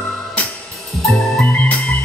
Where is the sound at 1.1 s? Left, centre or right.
Centre.